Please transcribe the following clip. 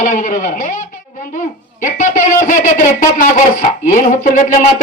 ಕಲಾವಿದರು ಅದಾರ. ಬಂದು 25 ವರ್ಷ ಐತೈತ್ರಿ, 24 ವರ್ಷ. ಏನ್ ಹುಚ್ಚರ್ಗತ್ಲೆ.